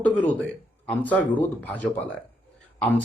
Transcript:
विरोध आहे? आमचा विरोध भाजपाला आहे. आमचा.